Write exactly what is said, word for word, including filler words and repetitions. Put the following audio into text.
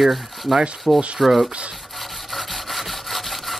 Here, nice full strokes.